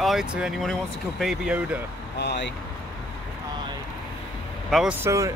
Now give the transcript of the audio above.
Aye to anyone who wants to kill Baby Yoda. Aye. Aye. That was so...